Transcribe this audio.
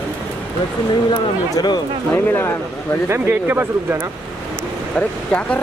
Vaccine नहीं मिला ma'am. चलो नहीं मिला ma'am. Ma'am gate के पास रुक जाना। अरे क्या कर।